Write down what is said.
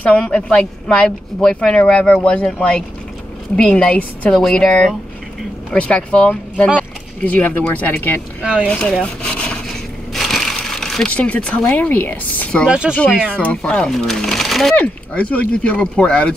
So if like my boyfriend or whatever wasn't like being nice to the waiter, respectful, then because you have the worst etiquette. Oh yes, I do. Rich thinks it's hilarious. So That's just who I am. So fucking rude. I just feel like if you have a poor attitude.